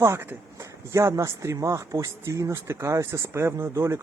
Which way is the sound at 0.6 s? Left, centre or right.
Right.